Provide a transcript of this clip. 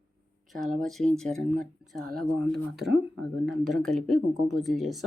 చాలా బాగా చేయించారనమాట. చాలా బాగుంది మాత్రం. అవన్నీ అందరం కలిపి కుంకుమ పూజలు చేసాం.